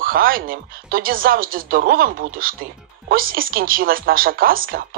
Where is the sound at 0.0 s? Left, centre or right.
Right.